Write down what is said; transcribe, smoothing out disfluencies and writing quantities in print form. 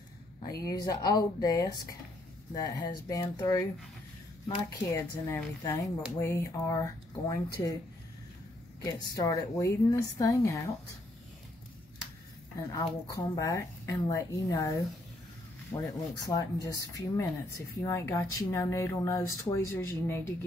I use an old desk that has been through my kids and everything, but we are going to get started weeding this thing out, and I will come back and let you know what it looks like in just a few minutes. If you ain't got you no needle nose tweezers, you need to get.